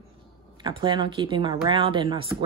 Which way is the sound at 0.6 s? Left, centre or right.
Centre.